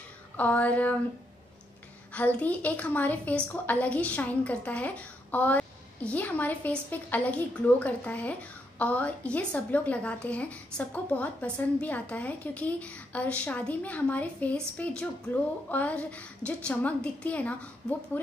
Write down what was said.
और हल्दी एक हमारे फेस को अलग ही शाइन करता है और ये हमारे फेस पे एक अलग ही ग्लो करता है और ये सब लोग लगाते हैं, सबको बहुत पसंद भी आता है क्योंकि शादी में हमारे फेस पे जो ग्लो और जो चमक दिखती है ना, वो पूरे।